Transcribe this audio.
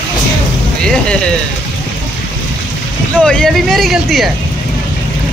ये लो, ये भी मेरी गलती है।